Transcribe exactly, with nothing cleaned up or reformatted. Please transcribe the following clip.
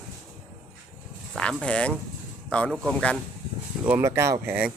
สามแผงต่ออนุกรมกัน รวมแล้วเก้าแผง